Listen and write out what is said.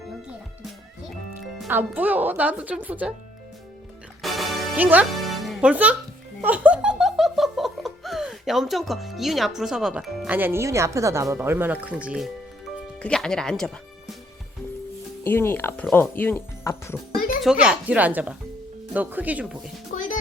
여기에 놔두는 거지? 안 보여. 나도 좀 보자. 낀 거야? 네. 벌써? 네. 야, 엄청 커. 이윤이 앞으로 서봐봐. 아니, 이윤이 앞에다 놔봐봐. 얼마나 큰지. 그게 아니라 앉아봐. 이윤이 앞으로. 이윤이 앞으로. 저기 뒤로 앉아봐. 너 크기 좀 보게. 골든.